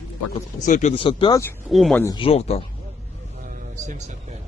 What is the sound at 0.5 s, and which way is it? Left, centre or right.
Speech, centre.